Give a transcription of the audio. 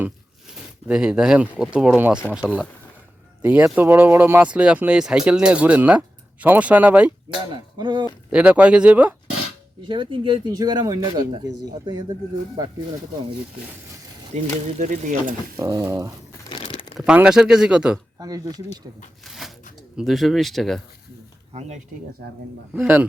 দেখি, দেখেন কত বড় মাছ মাশাল্লাহ। তো এত বড় বড় মাছ লই আপনি এই সাইকেল নিয়ে ঘুরেন না, সমস্যা হয় না ভাই? না না, কোনো। এটা কয় কেজি হইব? হিসেবে 3 কেজি 300 গ্রাম অন্য কথা। কেজি। অত ইয়ে তো কিছু বাড়তি কোনো তো কম হয়ে যাচ্ছে। 3 কেজি ধরে দিয়ে গেলাম। ও, তো পাঙ্গাসের কেজি কত? পাঙ্গাস 220 টাকা। 220 টাকা। ফাঙ্গাস ঠিক আছে, আর কেন। দেখেন।